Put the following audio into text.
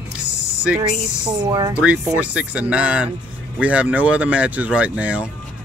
6, 3, 4, 3, 4, 6, and 9. We have no other matches right now.